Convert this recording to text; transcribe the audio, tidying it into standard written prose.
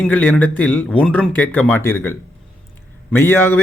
நீங்கள் என்னிடத்தில் ஒன்றும் கேட்க மாட்டீர்கள். மெய்யாகவே.